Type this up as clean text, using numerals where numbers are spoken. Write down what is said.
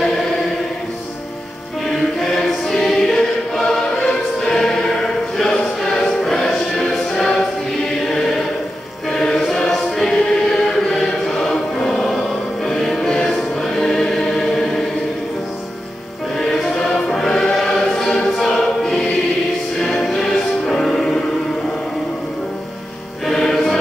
You can't see it, but it's there, just as precious as the air. There's a spirit of love in this place. There's a presence of peace in this room. There's